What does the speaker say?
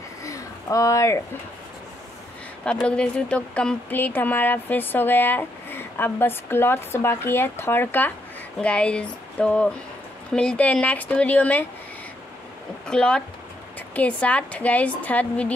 और आप लोग देख सकते हो तो कंप्लीट हमारा फेस हो गया है। अब बस क्लॉथ्स बाकी है थॉर का गाइस। तो मिलते हैं नेक्स्ट वीडियो में क्लॉथ के साथ guys, third video.